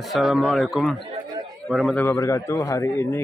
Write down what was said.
Assalamualaikum warahmatullahi wabarakatuh. Hari ini